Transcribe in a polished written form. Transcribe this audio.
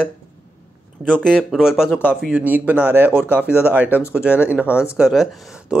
जो कि royal pass को काफ़ी यूनिक बना रहा है और काफ़ी ज़्यादा आइटम्स को जो है ना इन्हांस कर रहा है। तो।